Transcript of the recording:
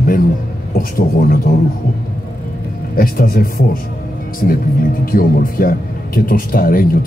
Ως το γόνατο ρούχο. Έσταζε φως στην επιβλητική ομορφιά και το σταρένιο.